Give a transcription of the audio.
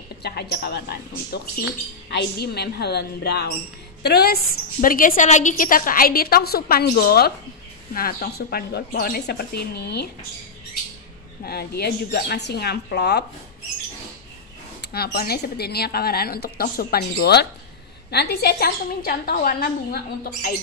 Pecah aja kawan-kawan untuk si ID Mem Helen Brown. Terus bergeser lagi kita ke ID Tongsupan Gold. Nah, Tongsupan Gold pohonnya seperti ini. Nah, dia juga masih ngamplop. Nah, pohonnya seperti ini ya kawan-kawan untuk Tongsupan Gold. Nanti saya cantumin contoh warna bunga untuk ID.